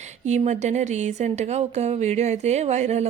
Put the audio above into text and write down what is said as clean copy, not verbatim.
ఈ మధ్యనే రీసెంట్గా ఒక వీడియో అయితే వైరల్.